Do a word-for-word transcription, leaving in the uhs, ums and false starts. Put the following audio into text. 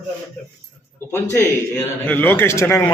ఓ పని చేయి ఏదైనా. ಲೋಕೇಶ್ ಚೆನ್ನಾಗಿ.